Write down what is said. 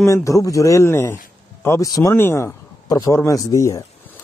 में ध्रुव जुरेल ने अविस्मरणीय परफॉर्मेंस दी है।